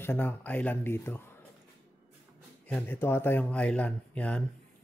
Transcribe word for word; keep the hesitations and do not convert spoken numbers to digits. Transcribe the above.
Siya ng island dito. Yan, ito ata yung island. Yan.